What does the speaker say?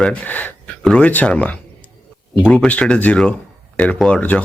Rohit Sharma group স্টেজে 0, এরপর যখন